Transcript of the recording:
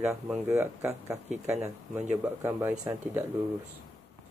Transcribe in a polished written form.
Menggerakkan kaki kanan menyebabkan barisan tidak lurus.